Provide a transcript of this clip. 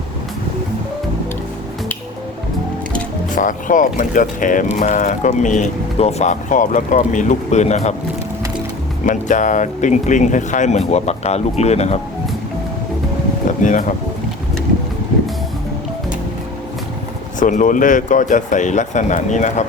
ฝาครอบมันจะแถมมาก็มีตัวฝาครอบแล้วก็มีลูกปืนนะครับ มันจะกลิ้งๆคล้ายๆเหมือนหัวปากกาลูกเลื่อนนะครับ แบบนี้นะครับ ส่วน roller ก็จะใส่ลักษณะนี้นะครับ